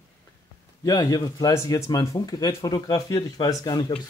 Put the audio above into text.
Ja, hier wird fleißig jetzt mein Funkgerät fotografiert. Ich weiß gar nicht, ob es